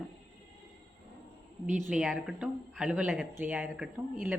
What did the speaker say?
வீட்லையா இருக்கட்டும், அலுவலகத்துலையா இருக்கட்டும், இல்லை.